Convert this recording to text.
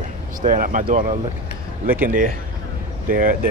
Staring at my daughter, licking their